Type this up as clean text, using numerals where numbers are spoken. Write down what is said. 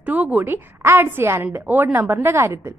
2 കൂടി ആഡ് ചെയ്യാനുണ്ട് ഓഡ് നമ്പറിന്റെ കാര്യത്തിൽ.